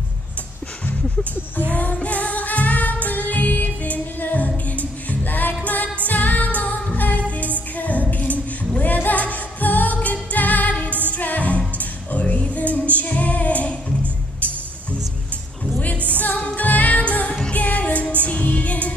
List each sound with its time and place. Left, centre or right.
1.7 s music: left
7.7 s singing: left
10.3 s music: left
16.2 s music: left
17.3 s music: left